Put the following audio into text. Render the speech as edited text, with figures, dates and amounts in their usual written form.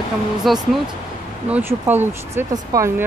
Поэтому заснуть ночью получится. Это спальный.